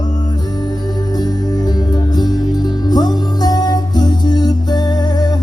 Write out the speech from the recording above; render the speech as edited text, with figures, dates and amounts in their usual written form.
हमने तुझ पे।